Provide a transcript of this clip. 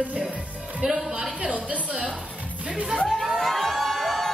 여러분, 마리텔 어땠어요? 재밌었어요!